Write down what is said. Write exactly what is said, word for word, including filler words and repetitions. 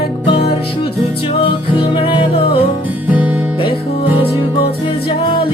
একবার শুধু চোখ মেলো, দেখো আজ পথে।